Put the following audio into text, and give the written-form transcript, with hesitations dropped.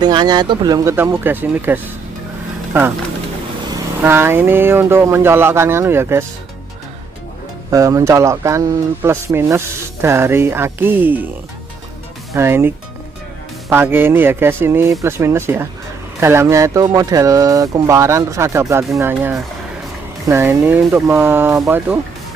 Settingannya itu belum ketemu guys ini guys. Nah, ini untuk mencolokkan anu ya guys, mencolokkan plus minus dari aki. Nah, ini pakai ini ya guys, ini plus minus ya. Dalamnya itu model kumparan, terus ada platinanya. Nah, ini untuk apa itu?